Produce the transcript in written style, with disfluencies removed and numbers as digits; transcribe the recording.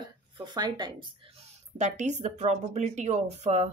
For 5 times. That is the probability of